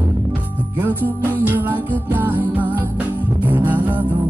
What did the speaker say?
Girl, to me you're like a diamond, and I love the